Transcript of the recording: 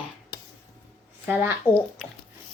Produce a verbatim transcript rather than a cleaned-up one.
สระโอ